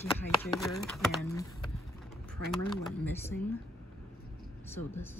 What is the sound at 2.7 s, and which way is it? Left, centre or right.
Speech, centre.